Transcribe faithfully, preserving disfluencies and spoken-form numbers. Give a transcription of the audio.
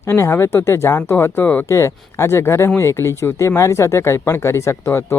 અને હવે તો તે જાણતો હતો કે આજે ઘરે હું એકલી છું, તે મારી સાથે કંઈ પણ કરી શકતો હતો.